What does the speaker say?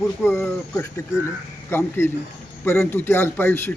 भरपूर कष्ट केले, काम केले, परंतु ते अल्पायुषी.